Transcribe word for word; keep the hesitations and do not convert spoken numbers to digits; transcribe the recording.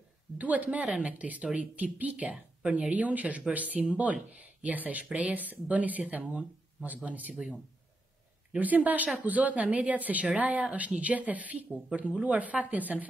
duhet merren me këtë histori tipike për njeriun që është bërë simbol i asaj shprehjes "bëni si them unë, mos bëni si bëj unë". Lulzim Basha akuzohet nga mediat se qiraja është një gjethe fiku për të mbuluar faktin se në.